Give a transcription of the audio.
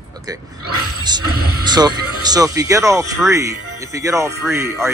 Okay. So if you get all three, are